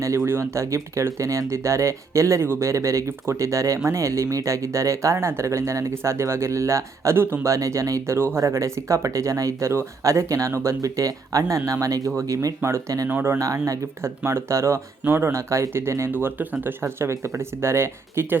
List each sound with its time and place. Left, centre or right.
0.3 s speech: right
7.4 s speech: right
12.6 s speech: right
13.1 s speech: right
13.4 s speech: right
14.3 s speech: right
15.3 s speech: right
16.1 s speech: right
16.8 s speech: right